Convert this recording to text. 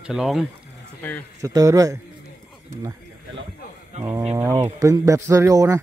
ฉลอง สเตอร์ด้วย นะ อ๋อเป็นแบบสเตอริโอนะ